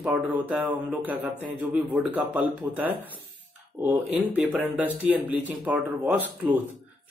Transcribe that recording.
Powder होता है हम लोग क्या करते हैं, जो भी वुड का पल्प होता है वो in paper industry and bleaching powder wash cloth.